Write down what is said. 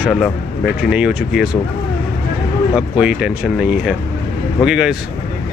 इंशाल्लाह बैटरी नहीं हो चुकी है, सो अब कोई टेंशन नहीं है। Okay guys.